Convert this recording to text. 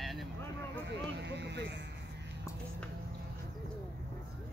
Poker face.